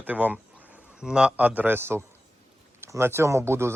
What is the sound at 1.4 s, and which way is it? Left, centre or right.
Speech, right.